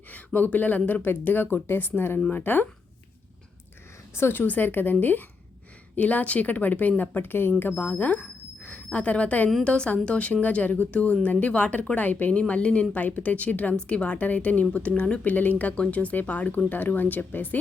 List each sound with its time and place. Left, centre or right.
0.3 s speech: left
4.1 s speech: left
4.4 s speech: left
7.7 s a woman's voice: left